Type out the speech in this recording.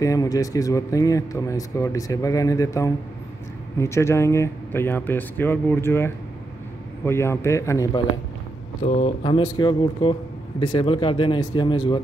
हैं, मुझे इसकी ज़रूरत नहीं है तो मैं इसको डिसेबल रहने देता हूँ। नीचे जाएंगे तो यहाँ पे सिक्योर बूट जो है वो यहाँ पे अनेबल है, तो हमें सिक्योर बूट को डिसेबल कर देना, इसकी हमें ज़रूरत।